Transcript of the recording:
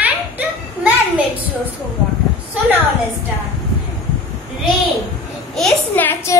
And man-made source of water. So now let's start. Rain is natural.